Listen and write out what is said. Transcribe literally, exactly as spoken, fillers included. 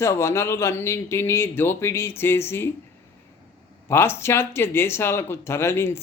వనరులన్నింటినీ దోపిడీ చేసి పాశ్చాత్య దేశాలకు తరలించి.